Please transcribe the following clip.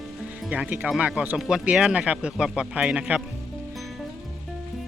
ยางที่เก่ามากก็สมควรเปลี่ยนนะครับ เพื่อความปลอดภัยนะครับ